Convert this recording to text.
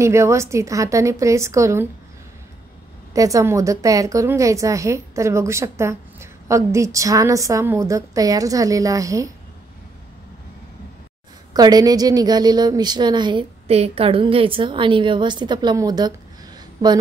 व्यवस्थित हाताने प्रेस करून त्याचा मोदक तयार करून घ्यायचा आहे. तर बघू शकता अगदी छान असा मोदक तयार झालेला आहे. कडेने जे निघालेलं मिश्रण आहे ते काढून घ्यायचं आणि व्यवस्थित आपला मोदक बनवून.